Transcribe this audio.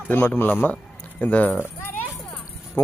இது மட்டும் இல்லாமல் இந்த.